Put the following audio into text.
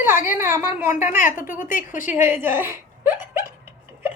লাগে না, আমার মনটা না এতটুকুতেই খুশি হয়ে যায়।